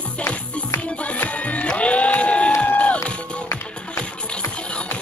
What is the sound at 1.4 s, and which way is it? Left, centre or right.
Music, left.